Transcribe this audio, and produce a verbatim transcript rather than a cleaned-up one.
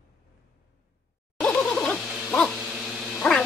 (no speech)